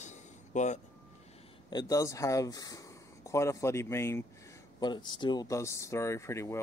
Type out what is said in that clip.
But it does have quite a floody beam, but it still does throw pretty well.